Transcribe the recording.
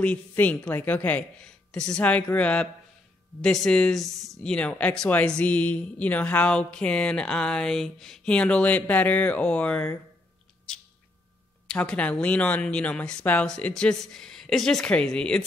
Think like, okay, this is how I grew up. This is, you know, XYZ, you know, how can I handle it better, or how can I lean on, you know, my spouse? It's just crazy.